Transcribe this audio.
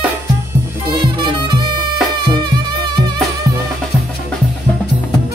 (no speech)